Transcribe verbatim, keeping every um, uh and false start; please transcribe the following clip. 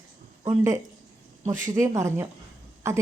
ഉണ്ട്, മുർഷിദയും പറഞ്ഞു.